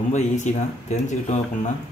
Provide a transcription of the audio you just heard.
ரொம்ப ஈஸி தான், தெரிஞ்சுக்கிட்டோம் அப்படின்னா.